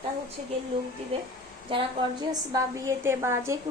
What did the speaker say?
হচ্ছে গিয়ে লুক দিবে। যারা গর্জিয়াস বা বিয়েতে বা যে কোনো।